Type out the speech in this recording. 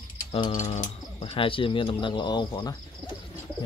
ប្រហែលជាមានដំណឹងល្អបងប្អូនណា។